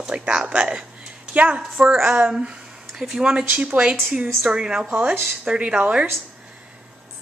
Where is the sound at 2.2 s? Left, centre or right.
Centre.